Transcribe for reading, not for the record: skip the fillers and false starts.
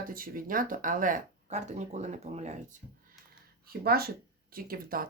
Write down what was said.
Чи віднято, але карти ніколи не помиляються. Хіба що тільки в дату.